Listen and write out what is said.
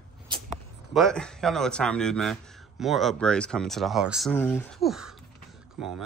But y'all know what time it is, man. More upgrades coming to the Hawk soon. Whew. Come on, man.